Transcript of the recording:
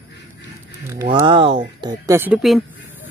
Wow, tes hidupin.